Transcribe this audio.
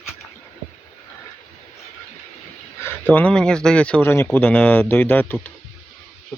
Та воно, мені здається, вже нікуди не дойде тут.